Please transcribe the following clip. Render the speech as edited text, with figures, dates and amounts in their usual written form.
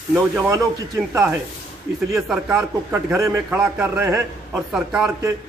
नौजवानों की चिंता है, इसलिए सरकार को कटघरे में खड़ा कर रहे हैं और सरकार के।